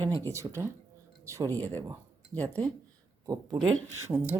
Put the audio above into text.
এখানে কিছুটা ছড়িয়ে দেব যাতে কর্পূরের সুন্দর।